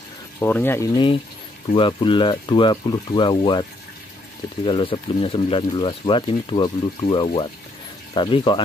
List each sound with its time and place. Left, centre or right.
0.4 s speech: centre
1.7 s speech: left
4.6 s speech: left